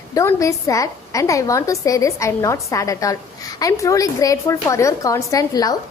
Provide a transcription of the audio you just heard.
Don't be sad, and I want to say this, I'm not sad at all. I'm truly grateful for your constant love.